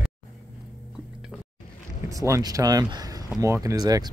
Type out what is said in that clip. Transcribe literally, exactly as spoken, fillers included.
It's lunchtime. I'm walking to Zach's.